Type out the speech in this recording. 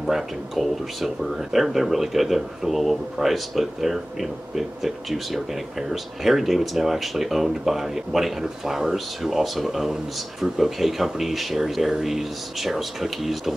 Wrapped in gold or silver. They're really good. They're a little overpriced, but they're, you know, big, thick, juicy organic pears. Harry & David's now actually owned by 1-800-Flowers, who also owns Fruit Bouquet Company, Shari's Berries, Cheryl's Cookies. The